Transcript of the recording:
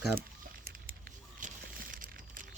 ครับ